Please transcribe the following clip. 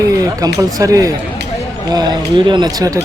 Compulsory video నచ్చినట్టు.